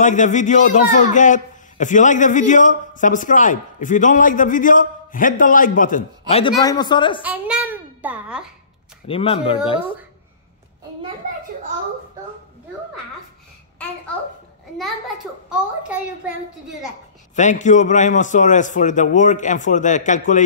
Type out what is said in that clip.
Like the video, don't forget. If you like the video, subscribe. If you don't like the video, hit the like button. Right, Ibrahimosaurus? And remember, guys. And number to also do math, and also number to all tell your parents to do that. Thank you, Ibrahimosaurus, for the work and for the calculation.